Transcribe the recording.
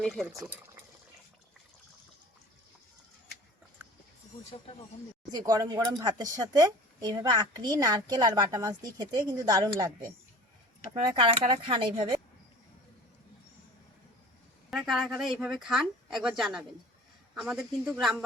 আমি ফেলছি। যে গরম গরম ভাতের সাথে এইভাবে আকড়ি, নারকেল আর বাটা মাছ দিয়ে খেতে কিন্তু দারুণ লাগবে। আপনারা কারা কারা খান এইভাবে, কারা কারা এইভাবে খান একবার জানাবেন। আমাদের কিন্তু গ্রাম।